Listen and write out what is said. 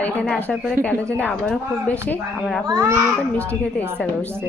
এখানে আসার পরে কেন জানি আমারও খুব বেশি আমার আপুমনির মতন মিষ্টি খেতে ইচ্ছা করছে।